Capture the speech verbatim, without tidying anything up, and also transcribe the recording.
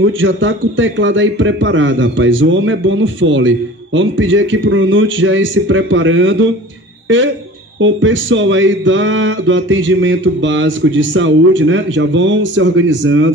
Já tá com o teclado aí preparado, rapaz. O homem é bom no fole. Vamos pedir aqui pro Nute já ir se preparando. E o pessoal aí da, do atendimento básico de saúde, né? Já vão se organizando.